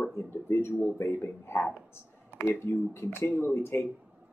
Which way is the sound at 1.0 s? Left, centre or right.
Left.